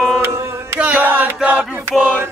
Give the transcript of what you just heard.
Canta più forte.